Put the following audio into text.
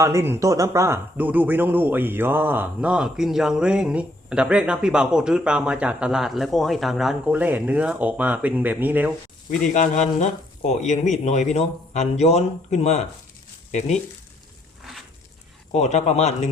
นิลทอดน้ำปลา ดูดูพี่น้องดู ไอ้ยา น่ากินอย่างแรงนี่ อันดับแรกนะพี่บ่าวก็ซื้อปลามาจากตลาด แล้วก็ให้ทางร้านเขาแล่เนื้อออกมาเป็นแบบนี้แล้ว วิธีการหั่นนะ ก็เอียงมีดหน่อยพี่น้อง หั่นย้อนขึ้นมา แบบนี้ ก็สักประมาณ